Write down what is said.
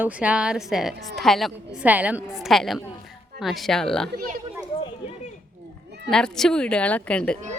ഉഷാർ സ്ഥലം സ്ഥലം സ്ഥലം. മാഷാ അല്ലാ. നിറച്ച് വീടുകളൊക്കെ ഉണ്ട്.